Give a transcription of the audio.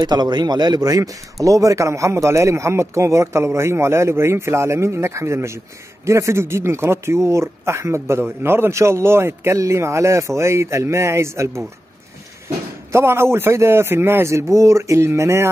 على إبراهيم وعلى ال إبراهيم، اللهم بارك على محمد وعلى ال محمد كما باركت على إبراهيم وعلى ال إبراهيم في العالمين انك حميد مجيد. جينا في فيديو جديد من قناة طيور أحمد بدوي. النهارده ان شاء الله هنتكلم على فوائد الماعز البور. طبعا أول فايده في الماعز البور المناعة.